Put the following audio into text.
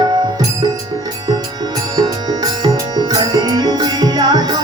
कलयुगी।